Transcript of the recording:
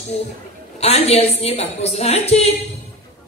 Anjel z neba poznáte?